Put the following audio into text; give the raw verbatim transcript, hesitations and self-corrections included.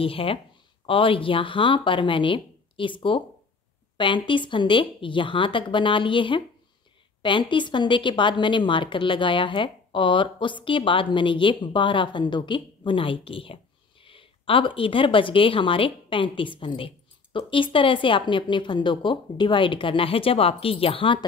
है और यहाँ पर मैंने इसको पैंतीस फंदे यहाँ तक बना लिए हैं। पैंतीस फंदे के बाद मैंने मार्कर लगाया है और उसके बाद मैंने ये बारह फंदों की बुनाई की है। अब इधर बच गए हमारे पैंतीस फंदे। तो इस तरह से आपने अपने फंदों को डिवाइड करना है जब आपकी यहाँ तक।